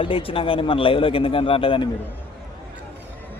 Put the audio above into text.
ఇచ్చినా కానీ మన లైవ్లోకి ఎందుకని రావట్లేదండి మీరు?